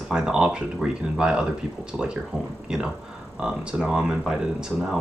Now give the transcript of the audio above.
Find the option to where you can invite other people to like your home, you know. So now I'm invited, and so now